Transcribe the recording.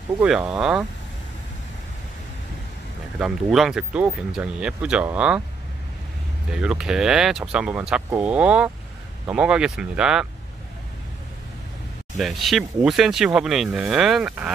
예쁘고요. 네, 그 다음 노란색도 굉장히 예쁘죠. 네, 이렇게 접사 한번만 잡고 넘어가겠습니다. 네, 15cm 화분에 있는